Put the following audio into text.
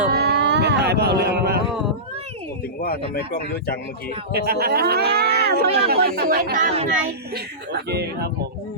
ไม่ตายเปล่าเรื่องมา ถึงว่าทำไมกล้องเยอะจังเมื่อกี้ เพราะว่าคนสวยตามไง โอเคครับผม